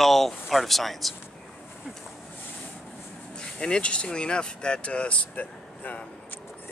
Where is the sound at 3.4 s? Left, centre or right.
Centre; by 6.1 s left.